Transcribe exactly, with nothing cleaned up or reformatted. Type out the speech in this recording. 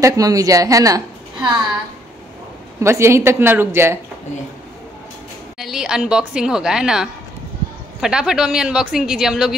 तक मम्मी जाए, है ना? हाँ। बस यहीं तक ना रुक जाए। फाइनली अनबॉक्सिंग होगा, है ना? फटाफट मम्मी अनबॉक्सिंग कीजिए, हम लोग भी।